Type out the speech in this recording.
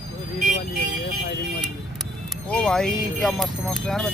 Reel वाली है भैया, फायरिंग वाली है। ओ भाई क्या मस्त मस्त है यार।